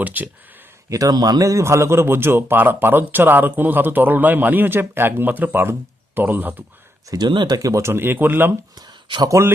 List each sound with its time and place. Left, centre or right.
0.0 s speech: right
0.9 s a man's voice: right
7.1 s speech: right
7.8 s a man's voice: right
9.4 s speech: right